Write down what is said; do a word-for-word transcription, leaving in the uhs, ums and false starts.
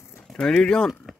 Try to jump.